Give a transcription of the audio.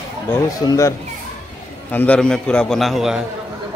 बहुत सुंदर अंदर में पूरा बना हुआ है।